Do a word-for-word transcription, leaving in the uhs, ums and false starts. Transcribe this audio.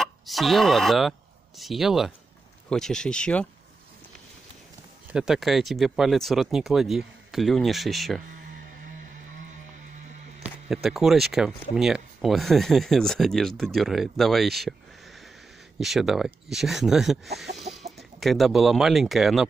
Съела, да? Съела? Хочешь еще? Ты такая, тебе палец в рот не клади. Клюнешь еще. Эта курочка мне... О, за одежду дергает. Давай еще. Еще давай. Еще. Когда была маленькая, она